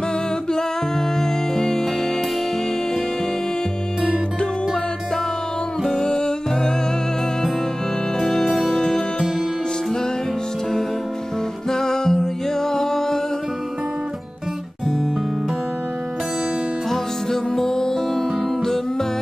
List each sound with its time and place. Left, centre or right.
1.2 s music: centre
5.9 s music: left
8.2 s music: centre
11.7 s music: centre
16.9 s music: centre